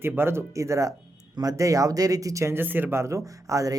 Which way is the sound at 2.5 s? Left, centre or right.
Right.